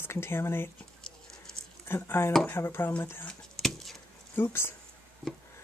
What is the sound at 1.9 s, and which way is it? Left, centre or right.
Speech, left.